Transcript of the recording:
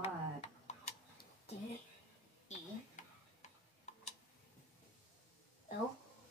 D E L.